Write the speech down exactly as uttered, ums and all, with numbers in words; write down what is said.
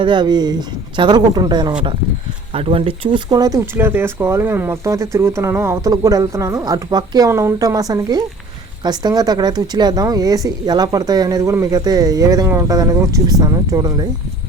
అవి చెదరగొట్టుంటాయి అన్నమాట. అటువంటి చూసుకొని అయితే ఉచ్చులు అయితే వేసుకోవాలి. మేము మొత్తం అయితే తిరుగుతున్నాను, అవతలకు కూడా వెళ్తున్నాను. అటు పక్క ఏమన్నా ఉంటే మాసానికి ఖచ్చితంగా అయితే అక్కడైతే ఉచ్చులేద్దాం. వేసి ఎలా పడతాయి అనేది కూడా మీకైతే ఏ విధంగా ఉంటుంది అనేది కూడా చూపిస్తాను, చూడండి.